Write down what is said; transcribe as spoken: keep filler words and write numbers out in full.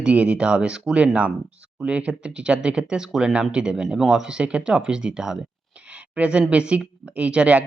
দিয়ে দিতে হবে। স্কুলের নাম, স্কুলের ক্ষেত্রে, টিচারদের ক্ষেত্রে স্কুলের নামটি দেবেন এবং অফিসের ক্ষেত্রে অফিস দিতে হবে। Present basic HRA.